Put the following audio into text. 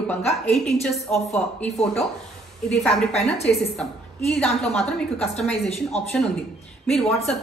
రూపంగా 8 inches of ఈ photo ఇది ఫ్యాబ్రిక్ పైన చేసిస్తాం. ఈ దాంట్లో మాత్రం మీకు కస్టమైజేషన్ ఆప్షన్ ఉంది. మీరు వాట్సాప్.